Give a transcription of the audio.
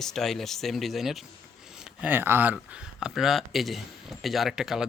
স্টাইলের, সেম ডিজাইনের। হ্যাঁ, আর আপনারা এই যে আরেকটা কালার।